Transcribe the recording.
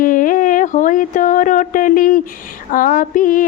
હોય તો રોટલી આપી.